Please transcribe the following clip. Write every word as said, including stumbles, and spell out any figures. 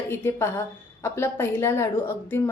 इथे पहा, आपला पहिला लाडू अगदी.